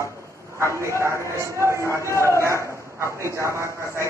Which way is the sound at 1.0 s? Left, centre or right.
Right.